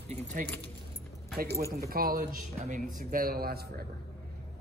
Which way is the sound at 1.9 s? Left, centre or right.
Right.